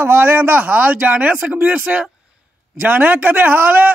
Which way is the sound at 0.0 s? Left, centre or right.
Right.